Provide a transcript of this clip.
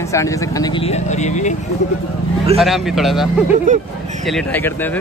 सांड जैसे खाने के लिए, और ये भी, और हम भी थोड़ा सा। चलिए ट्राई करते हैं फिर।